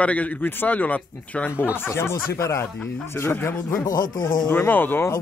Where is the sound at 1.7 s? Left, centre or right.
Left.